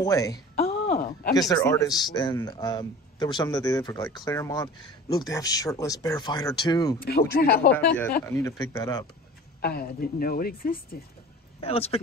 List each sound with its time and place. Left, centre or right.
0.0 s speech: centre
0.8 s a sound: left
1.5 s a man's voice: centre
7.1 s speech: left
8.3 s a man's voice: centre
9.6 s speech: left
11.6 s speech: left